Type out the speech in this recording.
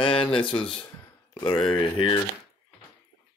And this is a little area here.